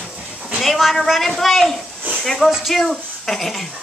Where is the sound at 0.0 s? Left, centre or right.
Right.